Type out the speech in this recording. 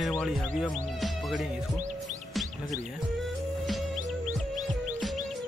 वाली है, अभी हम पकड़ेंगे इसको, लग रही है।